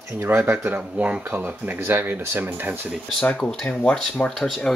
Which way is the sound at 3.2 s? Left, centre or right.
Left.